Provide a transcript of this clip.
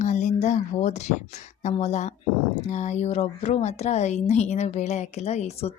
ಅಲ್ಲಿಂದ ಹೋದರೆ ನಮ್ಮ ಹೊಲ. ಇವರೊಬ್ಬರು ಮಾತ್ರ ಇನ್ನೂ ಏನೂ ಬೇಳೆ ಹಾಕಿಲ್ಲ. ಇಲ್ಲಿ ಸುತ್ತ.